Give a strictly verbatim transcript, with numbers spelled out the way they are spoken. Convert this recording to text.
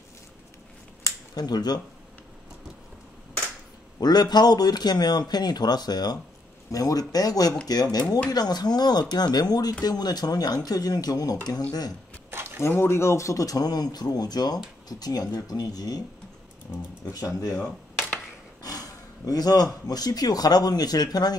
팬 돌죠? 원래 파워도 이렇게 하면 팬이 돌았어요. 메모리 빼고 해볼게요. 메모리랑은 상관없긴 한, 메모리 때문에 전원이 안 켜지는 경우는 없긴 한데 메모리가 없어도 전원은 들어오죠. 부팅이 안 될 뿐이지. 음, 역시 안 돼요. 여기서 뭐 씨피유 갈아보는 게 제일 편하니까.